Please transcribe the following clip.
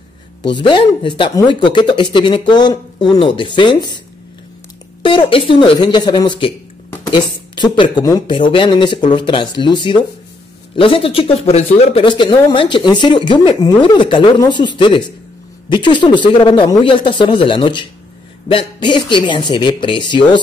Pues vean, está muy coqueto. Este viene con uno defense. Pero este uno defense ya sabemos que es súper común, pero vean en ese color translúcido. Lo siento, chicos, por el sudor, pero es que no manchen, en serio, yo me muero de calor, no sé ustedes. Dicho esto, lo estoy grabando a muy altas horas de la noche. Vean, es que vean, se ve precioso.